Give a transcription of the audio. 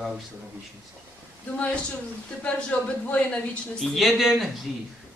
Už jsou na věčnosti. Думаю, що тепер вже обидвоє на вічності. Jeden hřích.